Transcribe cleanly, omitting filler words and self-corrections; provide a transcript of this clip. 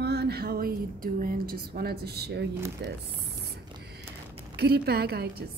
How are you doing? Just wanted to show you this goodie bag I just